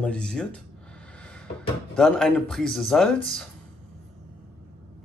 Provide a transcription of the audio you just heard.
Karamellisiert. Dann eine Prise Salz.